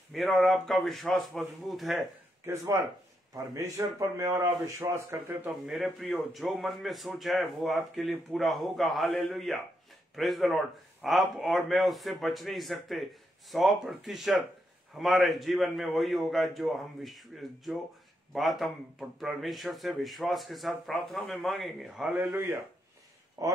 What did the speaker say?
मेरा और आपका विश्वास मजबूत है किस पर? परमेश्वर पर मैं और आप विश्वास करते तो मेरे प्रियो, जो मन में सोचा है वो आपके लिए पूरा होगा। Hallelujah, praise the Lord. आप और मैं उससे बच नहीं सकते। 100% हमारे जीवन में वही होगा जो बात हम परमेश्वर से विश्वास के साथ प्रार्थना में मांगेंगे। हालेलुया। और